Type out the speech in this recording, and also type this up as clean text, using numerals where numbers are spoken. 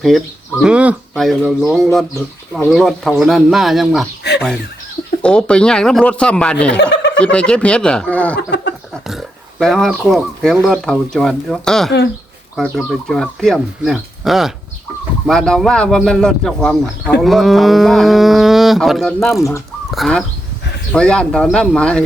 เห็ด ไปแล้วหลงรถ เอารถเท่านั้นมายังวะ ไป โอ้ ไปยากนำรถซ้ำบาดนี่ สิไปเก็บเห็ดอ่ะ เออ ไปฮอดโคก เห็นรถเฒ่าจอดอยู่ เออ ข้อยก็ไปจอดเทียมเนี่ย เออ มาเดาว่ามันรถเจ้าของว่ะ เอารถเฒ่ามา เอารถนำหา พยานเฒ่านำหา